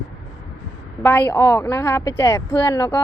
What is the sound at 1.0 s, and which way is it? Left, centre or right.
A woman's voice, centre.